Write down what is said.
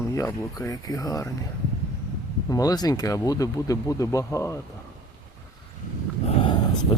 Яблука які гарні. Ну, малесеньке, а буде багато.